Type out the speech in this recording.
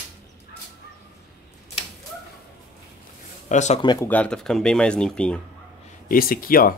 Olha só como é que o galho tá ficando bem mais limpinho. Esse aqui, ó,